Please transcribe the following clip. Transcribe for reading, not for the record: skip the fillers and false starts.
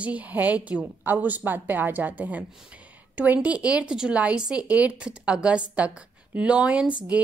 है क्यों, अब उस बात पे आ जाते हैं। 28 जुलाई से 8 अगस्त तक लॉयंस।